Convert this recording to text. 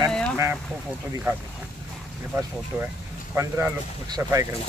मैं आपको फोटो दिखा देता हूँ, मेरे पास फोटो है। 15 लोग सफाई कर्मचारी।